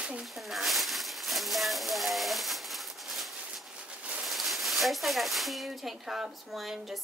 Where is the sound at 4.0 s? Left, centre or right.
Right.